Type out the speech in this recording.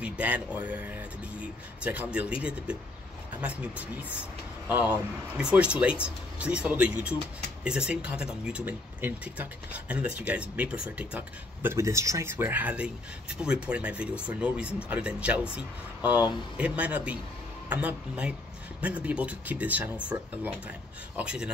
Be banned or to be their account deleted. But I'm asking you, please, before it's too late, please follow the YouTube. It's the same content on YouTube and TikTok. I know that you guys may prefer TikTok, but with the strikes we're having, people reporting my videos for no reason other than jealousy. It might not be, I'm not might not be able to keep this channel for a long time. I'll create another.